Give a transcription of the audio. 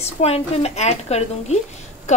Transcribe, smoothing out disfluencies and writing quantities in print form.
इस पॉइंट पे मैं ऐड कर दूंगी।